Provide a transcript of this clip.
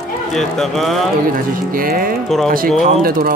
피했다가 여기 다시 시계. 돌아오고. 다시 가운데 돌아.